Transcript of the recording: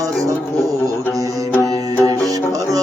Sako giymiş. Kara.